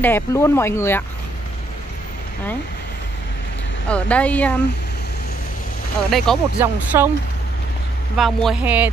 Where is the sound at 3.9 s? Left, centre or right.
Centre.